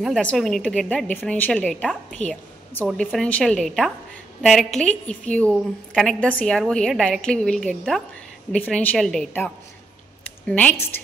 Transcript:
That's why we need to get the differential data here. So differential data directly, if you connect the CRO here, directly we will get the differential data. Next,